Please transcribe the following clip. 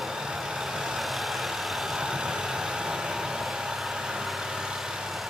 (no speech)